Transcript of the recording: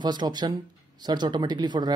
First option, search automatically for